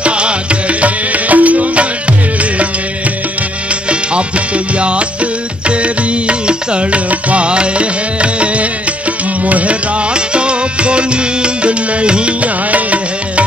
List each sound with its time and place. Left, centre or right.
0.0 s music: right
4.7 s music: right
6.9 s music: right
7.4 s music: right
9.4 s music: right
10.1 s music: right